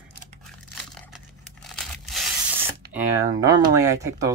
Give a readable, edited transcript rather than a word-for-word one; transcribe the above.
And normally I take those